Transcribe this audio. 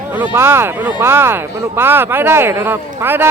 ไปลูกไปไปลูกไปไปลูกไปไปได้นะครับไปได้